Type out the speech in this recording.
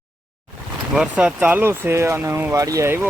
વરસાદ ચાલુ છે અને હું વાડીએ આવ્યો.